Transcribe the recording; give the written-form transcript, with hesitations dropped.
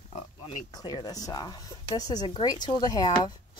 Oh, let me clear this off. This is a great tool to have.